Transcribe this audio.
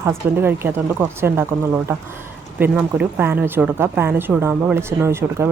Husband കഴിക്കാത്തതുകൊണ്ട് കുറച്ചേ ഉണ്ടാക്കുന്നുള്ളൂ കേട്ടോ. പിന്നെ നമുക്കൊരു പാൻ വെച്ച് കൊടുക്കാം. പാൻ ചൂടാകുമ്പോൾ വെളിച്ചെണ്ണ ഒഴിച്ച് കൊടുക്കുക.